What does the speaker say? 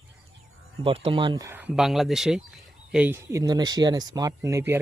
বর্তমান বাংলাদেশে এই ইন্দোনেশিয়ান স্মার্ট নেপিয়ার।